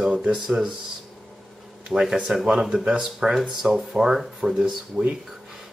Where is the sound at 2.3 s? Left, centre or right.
Centre.